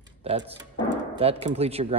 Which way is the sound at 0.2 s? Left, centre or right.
Right.